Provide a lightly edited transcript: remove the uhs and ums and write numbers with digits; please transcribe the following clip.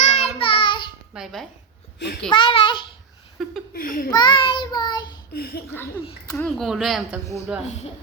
Bye bye. Bye bye, okay. Bye bye bye bye. Golu आहे आमचा, गोलू आहे.